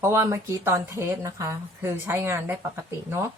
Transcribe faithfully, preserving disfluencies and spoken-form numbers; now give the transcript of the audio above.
เพราะว่าเมื่อกี้ตอน test นะคะ คือใช้งานได้ปกติเนาะ